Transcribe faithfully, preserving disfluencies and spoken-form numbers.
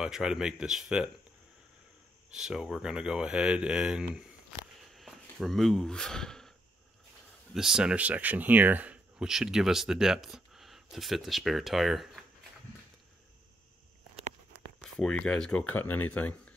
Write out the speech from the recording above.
uh, try to make this fit. So we're gonna go ahead and remove this center section here, which should give us the depth to fit the spare tire before you guys go cutting anything.